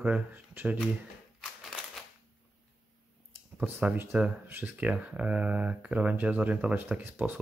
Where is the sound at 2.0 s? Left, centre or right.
Centre.